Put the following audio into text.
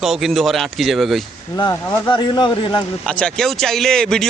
কিন্তু হরে আটকে যাবে কই। না, আমার বাড়ি নগরী লাঙ্গুল। আচ্ছা, কেউ চাইলে ভিডিও।